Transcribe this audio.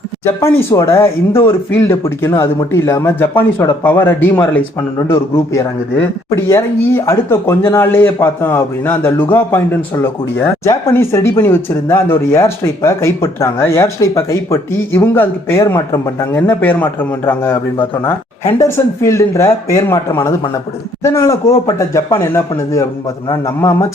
ஜப்பானீஸோட இந்த ஒரு ஃபீல்டை பிடிக்கணும், அது மட்டும் இல்லாம ஜப்பானீஸோட பவரை டிமாரலைஸ் பண்ணணும்னு ஒரு குரூப் இறங்குது. இப்படி இறங்கி அடுத்த கொஞ்ச நாள்லயே பார்த்தோம் அப்படின்னா அந்த லுகா பாயிண்ட்னு சொல்லக்கூடிய ஜாப்பனீஸ் ரெடி பண்ணி வச்சிருந்த அந்த ஒரு ஏர் ஸ்ட்ரைப்பை கைப்பற்றாங்க. ஏர் ஸ்ட்ரைப்பை கைப்பற்றி இவங்க அதுக்கு பெயர் மாற்றம் பண்றாங்க. என்ன பெயர் மாற்றம் பண்றாங்க அப்படின்னு பார்த்தோம்னா ஹெண்டர்சன் ஃபீல்டுன்ற பெயர் மாற்றமானது பண்ணப்படுது. இதனால கோவப்பட்ட ஜப்பான் என்ன பண்ணுது அப்படின்னு பார்த்தோம்னா, நம்ம அம்மா